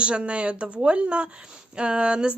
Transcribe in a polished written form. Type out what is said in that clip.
Дуже нею довольна. Не